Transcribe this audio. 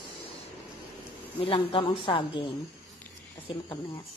May langgam ang saging. Kasi matamis.